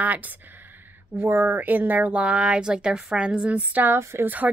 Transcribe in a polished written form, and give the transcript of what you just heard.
were in their lives, like their friends and stuff. It was hard.